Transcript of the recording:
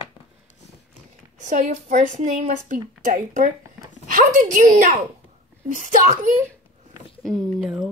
So your first name must be Diaper? How did you know? You stalk me? No.